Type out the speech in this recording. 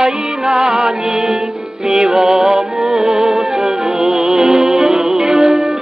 いなに実を結ぶ。